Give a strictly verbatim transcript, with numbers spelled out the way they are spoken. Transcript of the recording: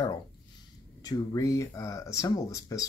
Barrel. To reassemble this pistol,